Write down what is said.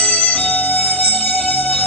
(no speech)